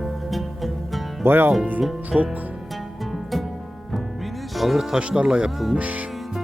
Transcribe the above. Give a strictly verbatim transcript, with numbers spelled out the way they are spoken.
Bayağı uzun, çok ağır taşlarla yapılmış.